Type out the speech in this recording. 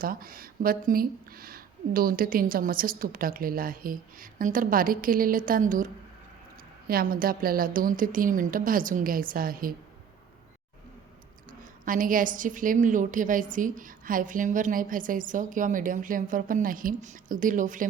But मी 2 ते 3 चम्मचच तूप टाकलेलं आहे. नंतर बारीक केलेले तांदूळ यामध्ये आपल्याला 2 ते 3 मिनटं भाजून घ्यायचं आहे आणि गॅसची फ्लेम लो ठेवायची. हाय फ्लेमवर नाही भाजायचं किंवा मीडियम फ्लेमवर पण नाही, अगदी लो फ्लेम.